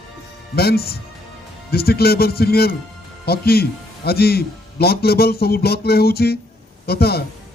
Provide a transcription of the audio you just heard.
Men's district level senior hockey ଆଜି block level ସବୁ ବ୍ଲକରେ ହେଉଛି ତଥା।